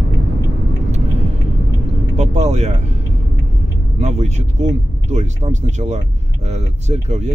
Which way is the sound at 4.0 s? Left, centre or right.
Right.